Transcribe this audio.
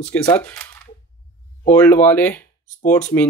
उसके साथ ओल्ड वाले स्पोर्ट्समैन।